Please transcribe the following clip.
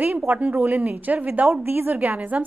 Important role in nature. Without these organisms,